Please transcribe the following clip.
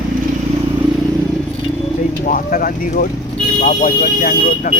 সেই মহাত্মা গান্ধী রোড বা Budge Budge tank road নামে।